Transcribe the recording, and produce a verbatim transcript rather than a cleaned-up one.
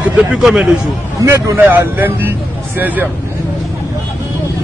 Depuis combien de jours? Ne donna yan lundi seize heures.